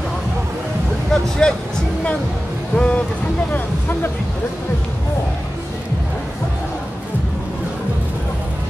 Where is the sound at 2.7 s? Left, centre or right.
Centre.